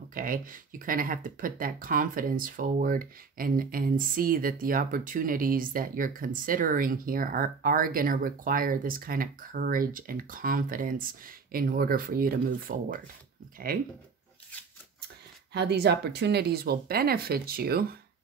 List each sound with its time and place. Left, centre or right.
0.1 s speech: right
15.5 s speech: right